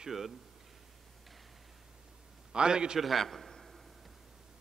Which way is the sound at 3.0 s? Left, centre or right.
Centre.